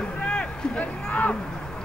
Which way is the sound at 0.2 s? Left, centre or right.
Left.